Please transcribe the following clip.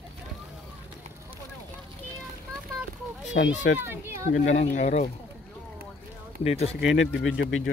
Sunset. Ang ganda ng araw. Dito si Kenneth, di video-video.